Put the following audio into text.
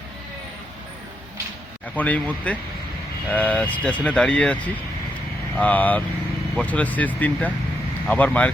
এখন এই মুহূর্তে স্টেশনে দাঁড়িয়ে আছি, আর বছরের শেষ দিনটা আবার মায়ের।